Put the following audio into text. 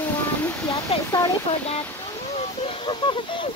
Yeah, sorry for that.